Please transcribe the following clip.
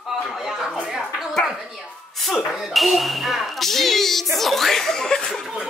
哦，好呀，好呀，那我等着你。 4、5、1。